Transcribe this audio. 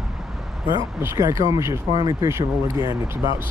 Well, the Skykomish is finally fishable again. It's about